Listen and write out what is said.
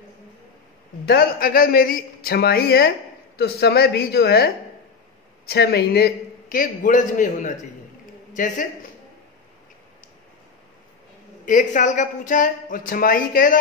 दर अगर मेरी छमाही है तो समय भी जो है 6 महीने के गुणज में होना चाहिए। जैसे 1 साल का पूछा है और छमाही कह रहा।